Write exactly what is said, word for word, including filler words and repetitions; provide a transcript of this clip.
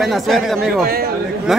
Buena suerte, amigo. No.